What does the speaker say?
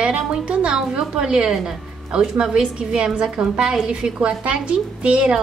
Era muito não, viu, Poliana? A última vez que viemos acampar, ele ficou a tarde inteira.